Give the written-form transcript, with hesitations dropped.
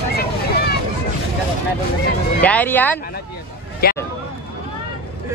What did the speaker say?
क्या है रियान, क्या?